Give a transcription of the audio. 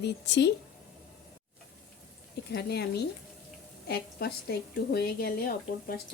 দিচ্ছি। এখানে আমি এক পাশটা একটু হয়ে গেলে অপর পাশটা।